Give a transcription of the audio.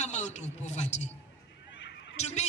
Come out of poverty. To be